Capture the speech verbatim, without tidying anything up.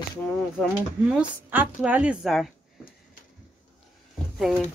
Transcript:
Vamos, vamos nos atualizar. Tem.